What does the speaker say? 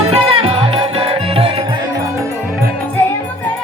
జయము.